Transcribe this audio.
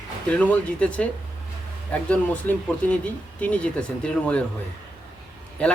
তৃণমূল জিতেছে, একজন মুসলিম প্রতিনিধি তিনি জিতেছেন তৃণমূলের হয়ে।